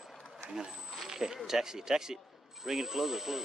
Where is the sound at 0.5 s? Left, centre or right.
Centre.